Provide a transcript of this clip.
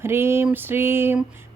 హ్రీం శ్రీం.